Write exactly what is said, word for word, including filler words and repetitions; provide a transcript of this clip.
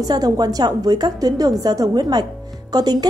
Giao thông quan trọng với các tuyến đường giao thông huyết mạch, có tính kết.